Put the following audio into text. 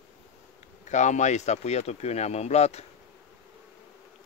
Cam aici, puietul pe unde am umblat.